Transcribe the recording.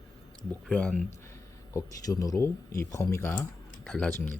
목표한 것 기준으로 이 범위가 달라집니다.